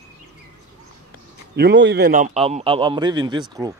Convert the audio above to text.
You know, even I'm leaving this group.